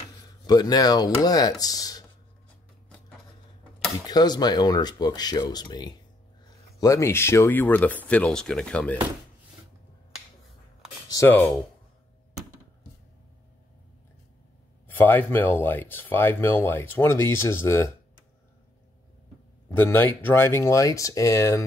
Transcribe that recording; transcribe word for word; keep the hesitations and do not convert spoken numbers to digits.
But now let's, because my owner's book shows me, let me show you where the fiddle's gonna come in. So, five mil lights, five mil lights. One of these is the, the night driving lights, and